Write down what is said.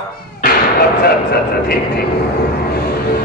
अच्छा, अच्छा, अच्छा, ठीक, ठीक।